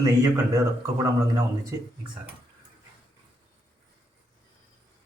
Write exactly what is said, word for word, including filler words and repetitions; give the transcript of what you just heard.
നെയ്യൊക്കെ ഉണ്ട്, അതൊക്കെ കൂടെ നമ്മളിങ്ങനെ ഒന്നിച്ച് മിക്സ് ആക്കണം.